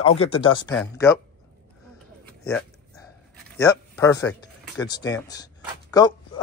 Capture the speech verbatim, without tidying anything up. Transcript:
I'll get the dustpan. Go. Yeah. Yep. Perfect. Good stance. Go.